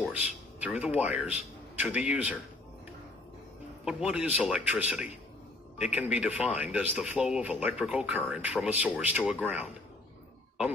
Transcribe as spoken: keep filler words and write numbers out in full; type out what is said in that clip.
Source through the wires to the user. But what is electricity? It can be defined as the flow of electrical current from a source to a ground.